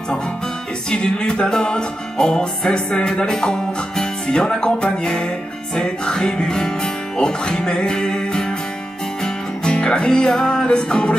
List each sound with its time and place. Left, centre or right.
0.8 s music: centre